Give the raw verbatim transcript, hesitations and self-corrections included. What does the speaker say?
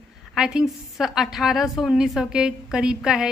I think अठारह सौ उन्नीस सौ के करीब का है।